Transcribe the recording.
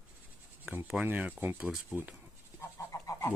Компанія Комплекс Буд.